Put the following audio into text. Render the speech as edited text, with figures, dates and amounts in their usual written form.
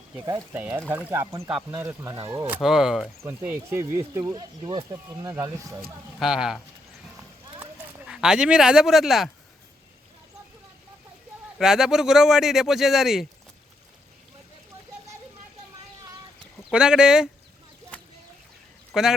ते काय तयार झालं की आपण कापणारच म्हणा हो. होय. पण ते 120 दिवस तर पूर्ण झालेच पाहिजे. हा हा आजी, मी राजापुरातला, राजापूर गुरववाडी डेपो शेजारी. कोणाकडे कोणाकडे?